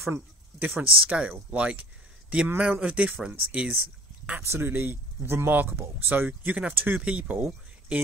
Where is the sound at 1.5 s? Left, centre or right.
Right.